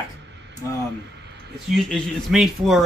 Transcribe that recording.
It's made for